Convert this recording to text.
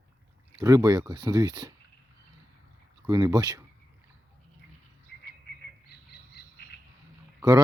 Риба якась, ну дивіться. Такої не бачив.